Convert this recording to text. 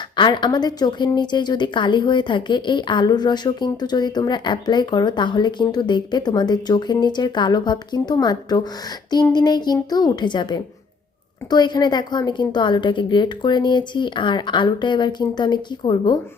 আর আমাদের চোখের নিচে যদি কালি হয়ে থাকে, এই আলুর রসও কিন্তু যদি তোমরা অ্যাপ্লাই করো তাহলে কিন্তু দেখবে তোমাদের চোখের নিচের কালো ভাব কিন্তু মাত্র 3 দিনেই কিন্তু উঠে যাবে। তো এখানে দেখো আমি কিন্তু আলুটাকে গ্রেট করে নিয়েছি। আর আলুটা এবার কিন্তু আমি কি করব,